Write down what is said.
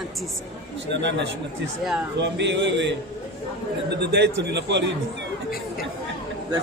9. 28 na 29. Yeah. Tuambie wewe, Dayton inakuwa lini?